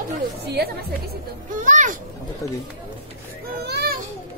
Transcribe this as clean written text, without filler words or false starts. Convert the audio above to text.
Dulu, dia sama Zaki situ. Apa tadi?